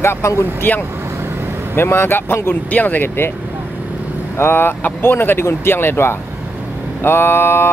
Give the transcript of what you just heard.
Agak pangguntiang. Memang agak pangguntiang saketek. Apo nan ka diguntiang lai tu ah?